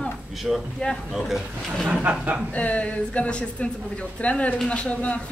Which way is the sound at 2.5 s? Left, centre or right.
Left.